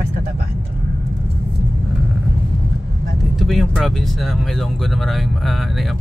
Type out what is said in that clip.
Cotabato. Ito ba yung province ng Ilonggo na maraming